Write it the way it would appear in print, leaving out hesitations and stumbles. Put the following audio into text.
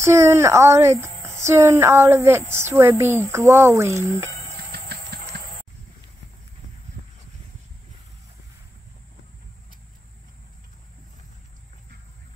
Soon all of it will be growing.